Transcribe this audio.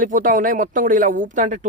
వెళ్ళిపోతా ఉన్నాయి. మొత్తం కూడా ఇలా ఊపుతా అంటే.